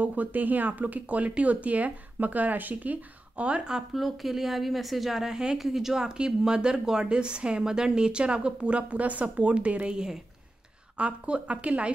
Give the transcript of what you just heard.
होते हैं, आप लोग की क्वालिटी होती है मकर राशि की। और आप लोग के लिए अभी मैसेज आ रहा है क्योंकि जो आपकी मदर गॉडेस है, मदर नेचर आपको पूरा पूरा सपोर्ट दे रही है। आपको आपके लाइफ।